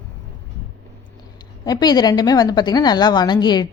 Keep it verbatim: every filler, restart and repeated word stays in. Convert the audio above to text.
இப்போ இது ரெண்டுமே வந்து பார்த்திங்கன்னா நல்லா வணங்கி.